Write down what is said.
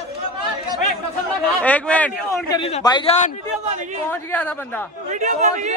एक मिनट भाईजान, पहुंच गया था बंदा, पहुंच।